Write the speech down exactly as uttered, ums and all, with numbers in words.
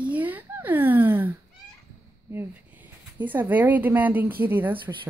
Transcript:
Yeah. He's a very demanding kitty, that's for sure.